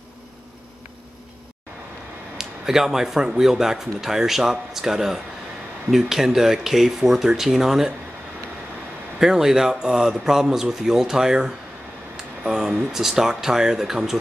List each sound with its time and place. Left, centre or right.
2.3 s speech: centre
9.2 s speech: centre